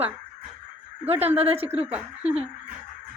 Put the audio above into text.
गोटम दादाची कृपा.